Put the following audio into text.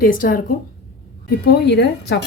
டேஸ்ட்டாக இருக்கும். இப்போது இதை சாப்.